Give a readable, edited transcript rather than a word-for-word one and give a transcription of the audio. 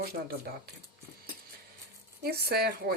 Можна додати. І все. Ось.